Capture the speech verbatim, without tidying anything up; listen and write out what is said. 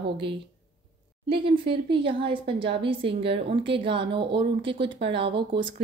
होगी। लेकिन फिर भी यहाँ इस पंजाबी सिंगर, उनके गानों और उनके कुछ पड़ावों को।